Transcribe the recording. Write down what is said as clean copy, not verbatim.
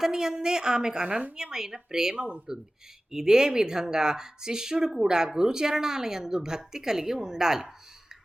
అతని యందే ఆమెకు అనన్యమైన ప్రేమ ఉంటుంది. ఇదే విధంగా శిష్యుడు కూడా గురుచరణాల యందు భక్తి కలిగి ఉండాలి.